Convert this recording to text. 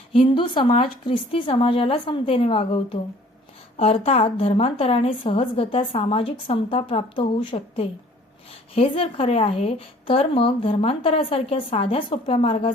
हिंदू समाज ख्रिस्ती समाजाला समतेने वागवतो. अर्थात धर्मांतराने सहजगत्या सामाजिक समता प्राप्त होऊ शकते. हे जर खरे आहे, तर मग धर्मांतरासारख्या साध्या सोप्या मार्गाचा.